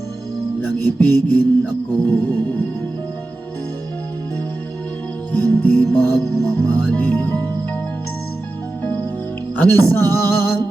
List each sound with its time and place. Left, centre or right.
0.6 s speech: left
5.3 s music: left
8.8 s music: left
9.6 s speech: left